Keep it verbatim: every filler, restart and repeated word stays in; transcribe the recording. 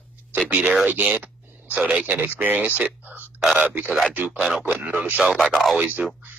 to be there again so they can experience it, uh, because I do plan on putting it on the show like I always do.